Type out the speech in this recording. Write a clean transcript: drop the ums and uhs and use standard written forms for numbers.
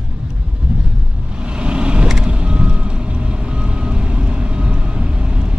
(no speech)